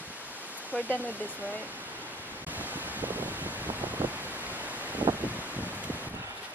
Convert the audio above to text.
We're done with this, right?